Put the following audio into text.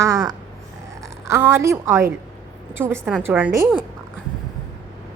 Olive oil చూపిస్తున్నాను చూడండి.